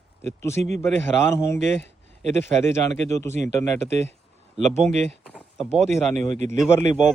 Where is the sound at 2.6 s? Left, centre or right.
Centre.